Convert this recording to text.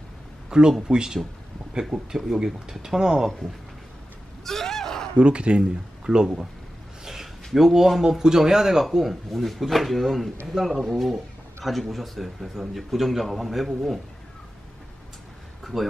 글러브 보이시죠? 막 배꼽 여기 막 튀어나와갖고 요렇게 돼 있네요, 글러브가. 요거 한번 보정해야 돼갖고 오늘 보정 좀 해달라고 가지고 오셨어요. 그래서 이제 보정 작업 한번 해보고 그거.